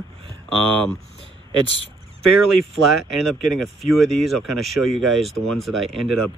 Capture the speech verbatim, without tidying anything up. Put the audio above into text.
Um, it's fairly flat. I ended up getting a few of these. I'll kind of show you guys the ones that I ended up